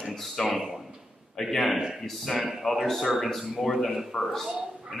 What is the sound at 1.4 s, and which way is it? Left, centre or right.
A man's voice, centre.